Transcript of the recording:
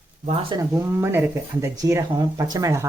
வாசனை கும்முன்னு இருக்குது. அந்த ஜீரகம், பச்சை மிளகாய்.